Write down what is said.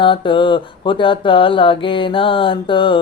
हो त्याचा लागेना अंत.